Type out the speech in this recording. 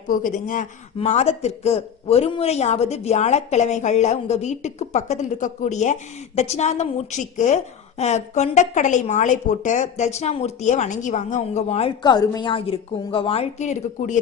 போகுதுங்க. மாதத்திற்கு ஒரு முறையாவது வியாழக்கிழமைகள்ல உங்க வீட்டுக்கு பக்கத்தில் இருக்கக்கூடிய தட்சிணாமூர்த்திக்கு கொண்டக்கடலை மாலை போட்டு தட்சிணாமூர்த்தியை வணங்கி வாங்க. உங்க வாழ்க்கை அருமையா இருக்கும். உங்க வாழ்க்கையில் இருக்கக்கூடிய